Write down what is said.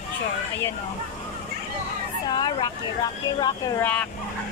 Sure, ayan o. Sa Rocky, Rocky, Rocky, Rock.